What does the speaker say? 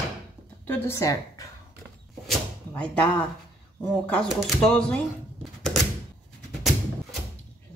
Tá tudo certo. Vai dar um ocaso gostoso, hein?